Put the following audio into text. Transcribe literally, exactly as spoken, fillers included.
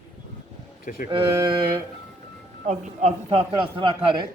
Teşekkür ederim. Ee, az, azı hatırasına hakaret.